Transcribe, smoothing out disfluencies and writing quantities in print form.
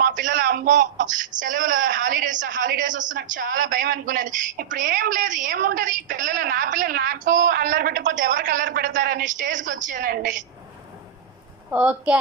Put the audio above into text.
మా పిల్లలు అమ్మో సెలవులు హాలిడేస్ వస్తే నాకు చాలా భయం అనుకునేది. ఇప్పుడు ఏం లేదు, ఏముంటది, పిల్లలు నా పిల్లలు నాకు అల్లరి పెట్టకపోతే ఎవరికి అల్లరి పెడతారనే స్టేజ్కి వచ్చానండి. ఓకే.